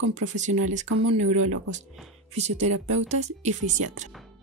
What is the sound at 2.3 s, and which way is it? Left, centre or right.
Speech, centre.